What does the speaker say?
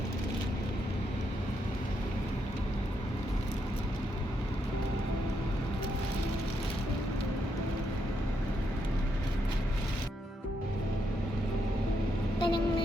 അപ്പം ഞങ്ങൾ